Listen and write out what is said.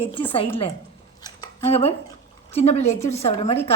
எச்சி சைடில் அங்கே பாரு, சின்ன பிள்ளை எச்சி வச்சு சாப்பிட்ற மாதிரி.